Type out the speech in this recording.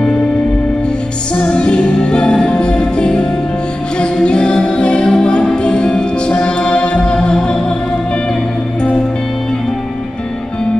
Saling mengerti hanya lewat bicara.